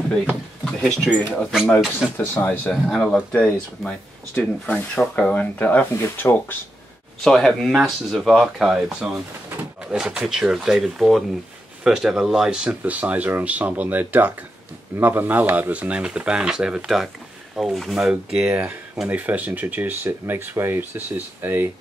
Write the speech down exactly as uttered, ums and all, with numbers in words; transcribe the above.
The history of the Moog synthesizer, Analog Days, with my student Frank Trocco, and uh, I often give talks. So I have masses of archives on. There's a picture of David Borden, first ever live synthesizer ensemble, and their duck. Mother Mallard was the name of the band, so they have a duck. Old Moog gear, when they first introduced it, makes waves. This is a